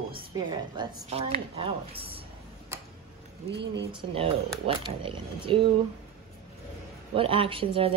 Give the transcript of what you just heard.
Spirit? Let's find out. We need to know, what are they going to do? What actions are they